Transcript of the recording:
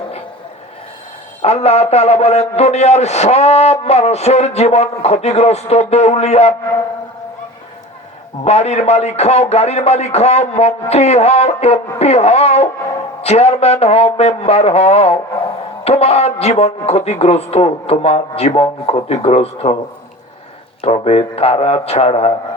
আল্লাহ তাআলা বলেন, দুনিয়ার সব মানুষের জীবন ক্ষতিগ্রস্ত, দেউলিয়া। বাড়ির মালিক হও, গাড়ির মালিক হও, মন্ত্রী হও, এমপি হও, চেয়ারম্যান হও, মেম্বার হও, তোমার জীবন ক্ষতিগ্রস্ত, তোমার জীবন ক্ষতিগ্রস্ত। তবে তারা ছাড়া।